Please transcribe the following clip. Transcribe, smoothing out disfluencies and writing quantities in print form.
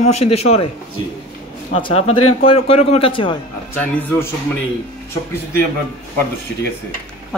নরসিংদী শহরে? জি। আচ্ছা, আপনাদের এখানে কয় রকমের কাচ্চি হয়? আর চাইনিজও সব, মানে সব কিছুতেই আমরা পারদর্শী, ঠিক আছে।